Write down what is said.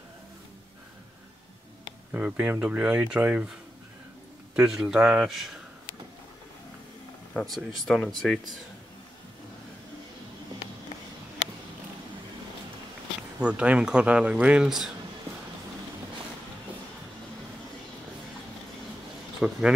We have a BMW iDrive, digital dash, absolutely stunning seats. We're diamond cut alloy wheels. So if you have